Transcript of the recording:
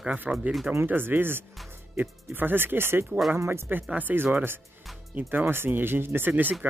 A fraldeira. Então muitas vezes eu faço esquecer que o alarme vai despertar às 6 horas. Então assim, a gente nesse